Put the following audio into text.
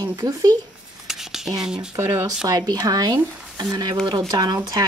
And Goofy, and your photo will slide behind. And then I have a little Donald tag.